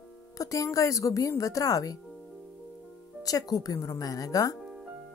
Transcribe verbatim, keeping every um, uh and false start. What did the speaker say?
Potem ga izgubim v travi. Če kupim rumenega,